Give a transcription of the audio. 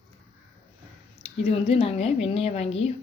இது வந்து நாங்கள் வெண்ணெயை வாங்கி.